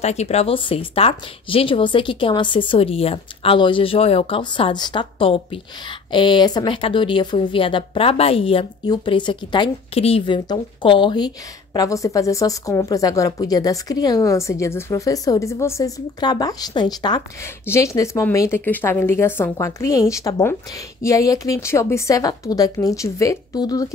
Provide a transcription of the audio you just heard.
Tá aqui pra vocês, tá? Gente, você que quer uma assessoria, a loja Joel Calçados tá top. Essa mercadoria foi enviada pra Bahia e o preço aqui tá incrível, então corre pra você fazer suas compras agora pro Dia das Crianças, Dia dos Professores, e vocês lucrar bastante, tá? Gente, nesse momento é que eu estava em ligação com a cliente, tá bom? E aí a cliente observa tudo, a cliente vê tudo do que